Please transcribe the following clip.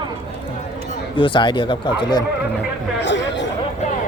อยู่สายเดียวกับเก่าเจริญนะครับ